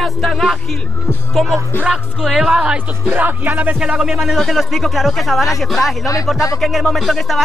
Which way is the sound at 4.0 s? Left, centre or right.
Centre.